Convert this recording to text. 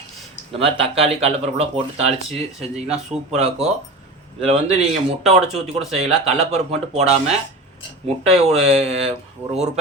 இந்த மாதிரி தக்காளி கடலப்பருப்புலாம் போட்டு தாளித்து செஞ்சிங்கன்னா சூப்பராக இருக்கும். இதில் வந்து நீங்கள் முட்டை உடச்சி ஊற்றி கூட செய்யலாம். கடலப்பருப்பு மட்டும் போடாமல் முட்டை ஒரு ஒரு ஒரு.